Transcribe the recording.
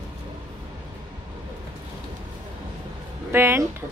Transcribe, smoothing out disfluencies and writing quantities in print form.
Pant.